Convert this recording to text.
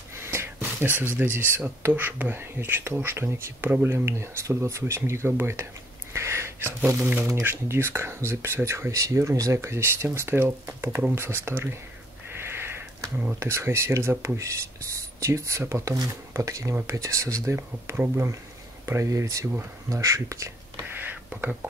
SSD здесь от Toshiba, я читал, что они какие-то проблемные, 128 гигабайт. Сейчас попробуем на внешний диск записать High Sierra. Не знаю, какая здесь система стояла, попробуем со старой. Вот, из High Sierra запуститься, потом подкинем опять SSD, попробуем проверить его на ошибки. Пока.